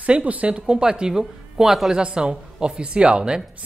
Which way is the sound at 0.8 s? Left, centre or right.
Right.